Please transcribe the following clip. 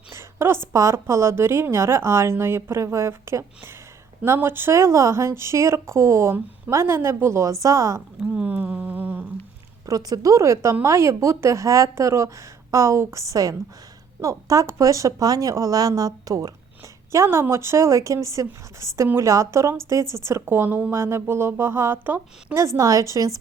Розпарпала до рівня реальної прививки. Намочила ганчірку, в мене не було. За процедурою там має бути гетероауксин. Ну, так пише пані Олена Тур. Я намочила якимось стимулятором, здається, циркону у мене було багато. Не знаю, чи він